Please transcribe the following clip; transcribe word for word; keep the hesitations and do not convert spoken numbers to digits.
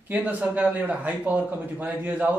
केन्द्र सरकारले एउटा high power committee बनाइदिए जाओस्।